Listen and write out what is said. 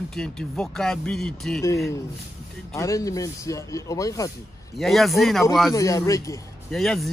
Content, vocability. Arrangements omanyi kati Yayaziina. Original ya Bwaziina. Reggae. Yayaziina.